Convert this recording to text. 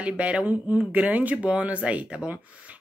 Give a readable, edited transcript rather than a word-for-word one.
Libera um grande bônus aí, tá bom?